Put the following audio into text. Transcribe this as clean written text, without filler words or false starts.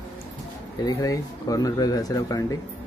ये देख रहे हैं कॉर्नर पर घस रहा है कांटे।